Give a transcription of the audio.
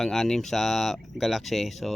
Pang-anim sa Galaxy. So